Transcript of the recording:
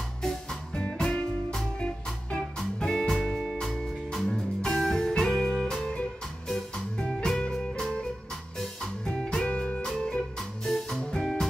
(no speech)